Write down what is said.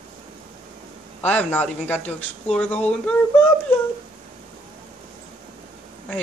I have not even got to explore the whole entire map yet. I